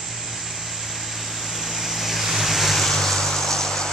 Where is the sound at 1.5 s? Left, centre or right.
Centre.